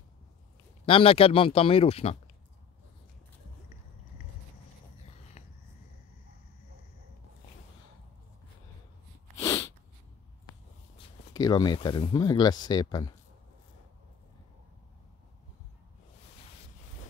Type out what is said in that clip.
Nem neked mondtam, Mirusnak. Kilométerünk meg lesz szépen.